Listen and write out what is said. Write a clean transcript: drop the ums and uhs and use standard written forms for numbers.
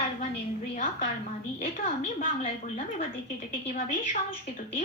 সর্বানেন্দ্রিয়া কর্মাণি। এটা আমি বাংলায় বললাম। এবার দেখি এটাকে কিভাবে সংস্কৃততে।